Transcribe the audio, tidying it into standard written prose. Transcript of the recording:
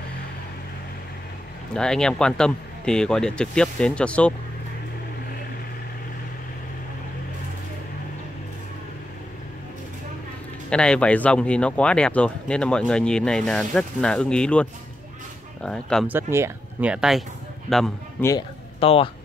Đấy, anh em quan tâm thì gọi điện trực tiếp đến cho shop. Cái này vảy rồng thì nó quá đẹp rồi nên là mọi người nhìn này là rất là ưng ý luôn. Đấy, cầm rất nhẹ, nhẹ tay, đầm nhẹ, to.